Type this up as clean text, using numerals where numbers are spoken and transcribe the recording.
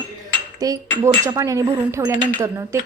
ते बोरच्या पाण्याने भरून ठेवल्यानंतरनं ते.